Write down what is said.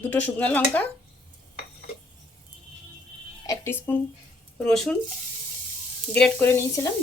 দুটো শুকনো লঙ্কা, 1 স্পুন রসুন গ্রেট করে নিয়েছিলাম।